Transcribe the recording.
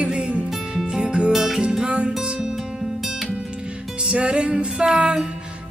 Through corrupted lungs, setting fire.